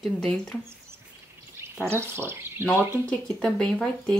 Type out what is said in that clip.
De dentro para fora. Notem que aqui também vai ter